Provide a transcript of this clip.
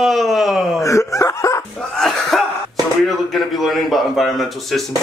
So we are going to be learning about environmental systems.